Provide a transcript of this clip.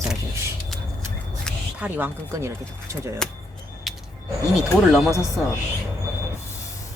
아주. 파리 왕끈끈이를 이렇게 붙여줘요. 이미 도를 넘어섰어.